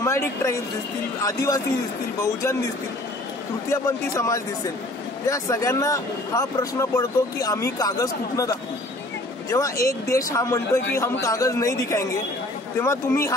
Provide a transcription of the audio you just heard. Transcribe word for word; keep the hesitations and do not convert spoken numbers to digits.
Nomadic tribes दिसतील, आदिवासी दिसतील, बहुजन दिसतील, तृतीयपंथी समाज दिसेल. या सगळ्यांना हा प्रश्न पडतो की आम्ही कागज कुठनं दाखवू. जेव्हा एक देश हा म्हणतोय की हम कागज नाही दिखाएंगे, तेव्हा तुम्ही हा.